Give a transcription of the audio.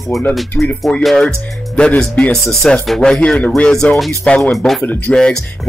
For another 3 to 4 yards. That is being successful. Right here in the red zone, he's following both of the drags.